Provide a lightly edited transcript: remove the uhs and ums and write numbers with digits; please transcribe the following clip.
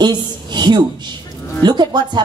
Is huge. Look at what's happening.